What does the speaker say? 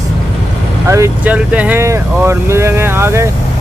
अभी चलते हैं और मिलेंगे आगे।